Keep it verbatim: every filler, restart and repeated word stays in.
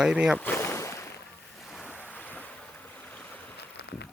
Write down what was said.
ไหมครับ